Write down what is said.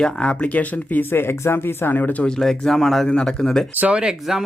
Application fees, exam ഫീസാണ് ഇവിടെ ചോദിച്ചിട്ടുള്ളത്. Exam ആണ് ആദ്യം നടക്കുന്നത്. സോ ഒരു എക്സാം.